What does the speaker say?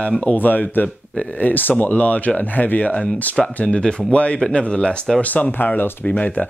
although it's somewhat larger and heavier and strapped in a different way, but nevertheless, there are some parallels to be made there.